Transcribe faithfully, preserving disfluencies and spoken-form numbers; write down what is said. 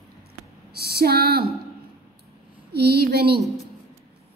Sham, evening.